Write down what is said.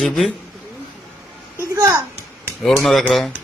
చూపి. ఇదిగో. ఎవరున్నారు అక్కడ?